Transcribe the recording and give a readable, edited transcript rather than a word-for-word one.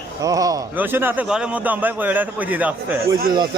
হ্যাঁ। রসুন আছে ঘরের মধ্যে, আমবাই পড়ে আছে, পচে যাচ্ছে। পয়সা যাচ্ছে।